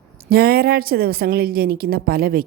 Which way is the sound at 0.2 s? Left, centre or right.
Right.